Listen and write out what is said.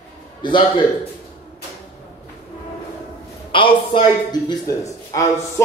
Is that clear? Outside the business and.